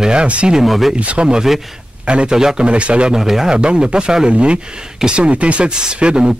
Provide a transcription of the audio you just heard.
REER, s'il est mauvais, il sera mauvais à l'intérieur comme à l'extérieur d'un REER. Donc, ne pas faire le lien que si on est insatisfait de nos